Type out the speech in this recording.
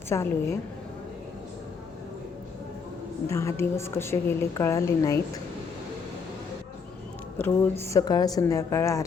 चालू आहे. 10 दिवस कसे गेले कळाले नाहीत. रोज सकाळ संध्याकाळ.